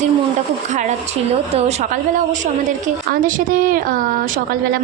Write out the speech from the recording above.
মনটা খুব খারাপ ছিল। তো সকালবেলা অবশ্য আমাদের সাথে সকালবেলা।